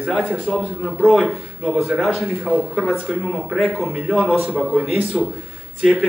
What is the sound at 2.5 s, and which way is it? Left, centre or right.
Speech, centre.